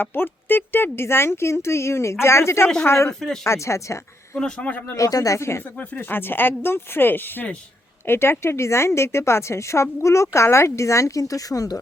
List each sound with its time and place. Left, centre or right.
0.0 s a woman's voice: left
3.1 s a man's voice: centre
3.4 s a woman's voice: left
4.4 s a man's voice: centre
4.9 s speech: left
5.4 s a woman's voice: left
5.9 s a woman's voice: left